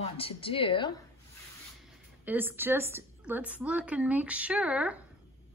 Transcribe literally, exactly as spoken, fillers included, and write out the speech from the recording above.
Want to do is just, let's look and make sure.